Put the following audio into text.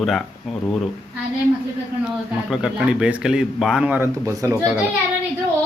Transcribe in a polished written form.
ದೂರ ಅವ್ರ ಊರು. ಆದ್ರೆ ಮಕ್ಳು ಕರ್ಕೊಂಡು ಹೋಗಕ್ ಮಕ್ಳು ಕರ್ಕೊಂಡು ಬೇಸಿಗೆಲಿ ಭಾನುವಾರ ಅಂತೂ ಬಸ್ಸಲ್ಲಿ ಹೋಗೋಕ್ಕಾಗಲ್ಲ. ಯಾರು ಇದ್ರು.